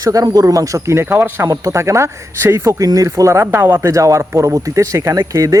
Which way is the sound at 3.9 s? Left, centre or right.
Right.